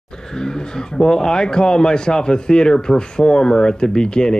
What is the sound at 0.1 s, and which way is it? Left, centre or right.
Speech, centre.